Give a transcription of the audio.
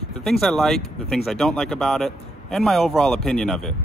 The things I like, the things I don't like about it, and my overall opinion of it.